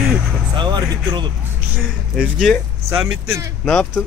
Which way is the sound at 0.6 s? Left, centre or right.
Right.